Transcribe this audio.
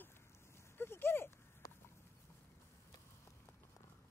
Cookie, get it!